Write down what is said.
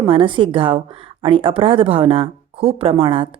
मानसिक घाव आणि अपराध भावना खूप प्रमाणात.